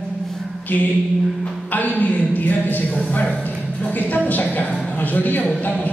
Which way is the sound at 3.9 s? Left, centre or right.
Left.